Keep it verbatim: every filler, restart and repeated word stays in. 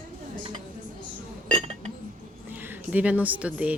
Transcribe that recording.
дев'яносто дев'ять.